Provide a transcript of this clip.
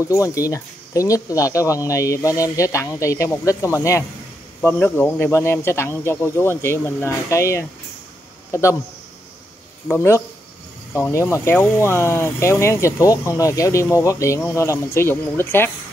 Chú anh chị nè, thứ nhất là cái phần này bên em sẽ tặng tùy theo mục đích của mình nha. Bơm nước ruộng thì bên em sẽ tặng cho cô chú anh chị mình là cái tùm bơm nước. Còn nếu mà kéo nén xịt thuốc không thôi, kéo đi mô phát điện không thôi là mình sử dụng mục đích khác.